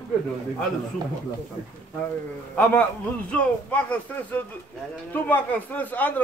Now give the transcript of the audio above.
Alles super. Aber so machen Stress, du machst Stress, andere.